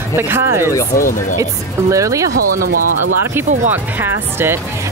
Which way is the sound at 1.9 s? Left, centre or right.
Right.